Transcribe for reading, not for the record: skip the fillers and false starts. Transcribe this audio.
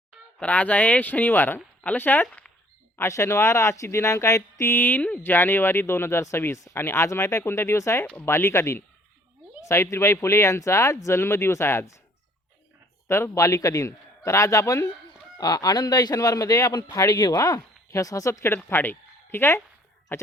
तर आज आहे शनिवार, आलं लक्षात? आज शनिवार, आजची दिनांक आहे 3 जानेवारी 2026 आणि आज माहीत आहे कोणता दिवस आहे? बालिका दिन. सावित्रीबाई फुले यांचा जन्मदिवस आहे आज, तर बालिका दिन. तर आज आपण आनंदाई शनिवारमध्ये आपण फाडे घेऊ. हां, हसत खेळत फाडे, ठीक आहे.